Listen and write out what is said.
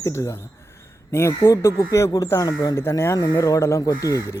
இருக்காங்க. நீங்கள் கூட்டு குப்பையை கொடுத்து அனுப்ப வேண்டியது தானே, ஏன் இந்த மாதிரி ரோடெல்லாம் கொட்டி வைக்கிறீங்க?